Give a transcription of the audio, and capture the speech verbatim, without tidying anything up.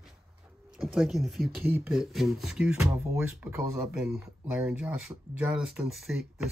I'm thinking if you keep it, and excuse my voice because I've been laryngitis and sick this